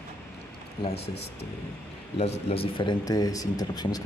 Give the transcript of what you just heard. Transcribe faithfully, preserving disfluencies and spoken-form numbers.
las, este, las, las diferentes interrupciones.